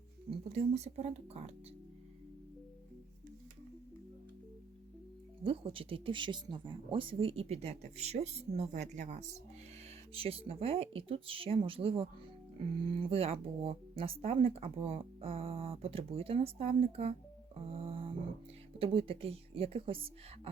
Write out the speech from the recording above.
Подивимося пораду карт. Ви хочете йти в щось нове. Ось ви і підете в щось нове для вас. Щось нове, і тут ще, можливо, ви або наставник, або потребуєте наставника, потребуєте якихось.